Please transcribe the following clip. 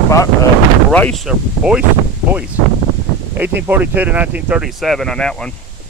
Boyce or Boyce, 1842 to 1937 on that one.